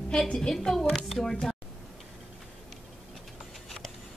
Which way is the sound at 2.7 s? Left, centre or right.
Centre.